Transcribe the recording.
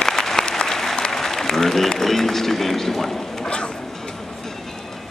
Berdych leads 2-1.